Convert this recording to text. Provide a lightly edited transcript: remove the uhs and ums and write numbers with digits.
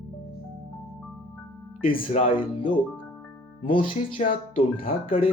Israel लोक मोशेच्या तोंडाकडे.